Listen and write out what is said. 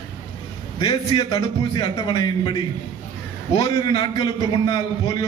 தேசிய தடுப்பூசி அட்டவணையின்படி ஓரிரு நாட்களுக்கு முன்னால் போலியோ.